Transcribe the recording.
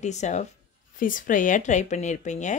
டிஷ்ஷாக fish ஃப்ரையாக try பண்ணியிருப்பீங்க.